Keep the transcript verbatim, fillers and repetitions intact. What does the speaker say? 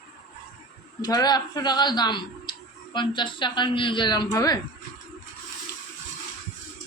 ধরো একশো টাকার দাম, পঞ্চাশ টাকা নিয়ে গেলাম, হবে?